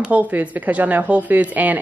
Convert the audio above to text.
Whole Foods because y'all know Whole Foods and